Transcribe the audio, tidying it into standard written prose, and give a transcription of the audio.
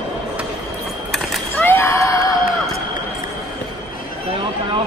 加油加油！